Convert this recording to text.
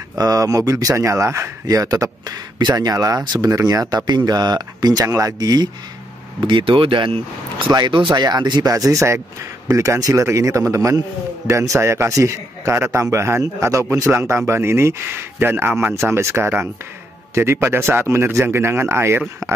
Mobil bisa nyala, ya tetap bisa nyala sebenarnya, tapi nggak pincang lagi begitu. Dan setelah itu saya antisipasi, saya belikan sealer ini teman-teman, dan saya kasih karet tambahan ataupun selang tambahan ini, dan aman sampai sekarang. Jadi pada saat menerjang genangan air.